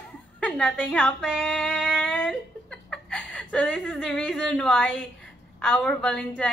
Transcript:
Nothing happened. So this is the reason why our Valentine.